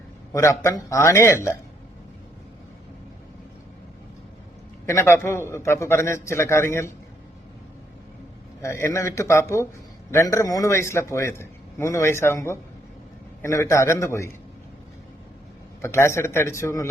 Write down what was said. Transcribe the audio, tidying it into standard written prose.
ഒരു അപ്പൻ ആണേ അല്ല. പിന്നെ പാപ്പു പറഞ്ഞ ചില കാര്യങ്ങൾ, എന്നെ വിട്ട് പാപ്പു 2.5-3 വയസ്സിലാണ് പോയത്. 3 വയസ്സാകുമ്പോൾ എന്നെ വിട്ട് അകന്നു പോയി. ഇപ്പൊ ക്ലാസ് എടുത്തടിച്ചു എന്നുള്ള.